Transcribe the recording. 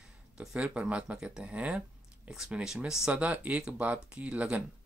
तो फिर परमात्मा कहते हैं एक्सप्लेनेशन में, सदा एक बाप की लगन।